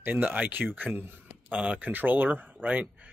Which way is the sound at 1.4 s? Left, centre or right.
Right.